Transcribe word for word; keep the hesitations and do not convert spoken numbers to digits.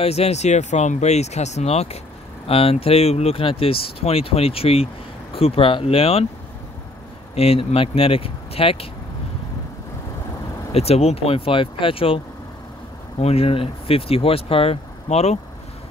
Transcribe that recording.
Guys, Dennis here from Brady's Castleknock, and today we're looking at this twenty twenty-three Cupra Leon in magnetic tech. It's a one point five petrol, one hundred fifty horsepower model.